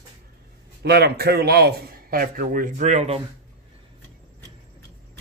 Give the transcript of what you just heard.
Let them cool off after we've drilled them.